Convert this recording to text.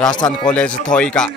Rajasthan College Thoi ka.